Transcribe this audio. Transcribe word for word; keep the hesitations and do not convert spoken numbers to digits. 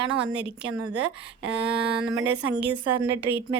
വന്നിരിക്കുന്നത്. നമ്മുടെ സംഗീത് സാറിന്റെ ട്രീറ്റ്മെൻറ്റ്.